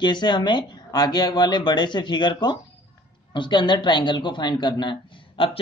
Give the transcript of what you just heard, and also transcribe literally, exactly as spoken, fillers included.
कैसे हमें आगे वाले बड़े से फिगर को उसके अंदर ट्राइंगल को फाइंड करना है। अब।